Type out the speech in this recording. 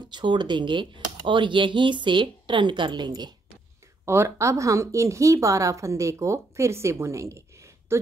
छोड़ देंगे और यहीं से टर्न कर लेंगे। और अब हम इन्हीं 12 फंदे को फिर से बुनेंगे। तो